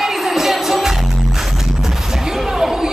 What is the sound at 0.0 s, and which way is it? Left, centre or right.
Music, centre.